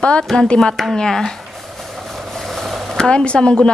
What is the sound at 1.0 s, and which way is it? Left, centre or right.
Speech, centre.